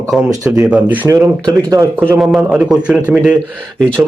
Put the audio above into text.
Kalmıştır diye ben düşünüyorum. Tabii ki de kocaman ben Ali Koç yönetimiyle.